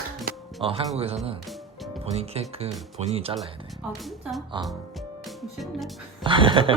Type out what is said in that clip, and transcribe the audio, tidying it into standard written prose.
한국에서는 본인 케이크 본인이 잘라야 돼. 아, 진짜? 어. 좀 싫은데?